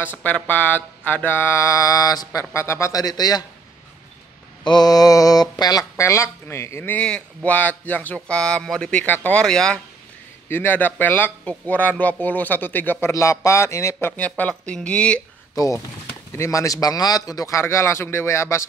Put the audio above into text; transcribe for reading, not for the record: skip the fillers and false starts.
Spare part, ada spare part apa tadi itu ya? Pelek-pelek nih. Ini buat yang suka modifikator ya. Ini ada pelek ukuran 21 3/8. Ini peleknya pelek tinggi. Tuh. Ini manis banget. Untuk harga langsung di WA Bas.